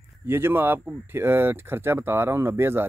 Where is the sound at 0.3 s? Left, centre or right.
Right.